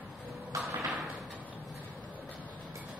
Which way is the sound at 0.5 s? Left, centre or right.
Right.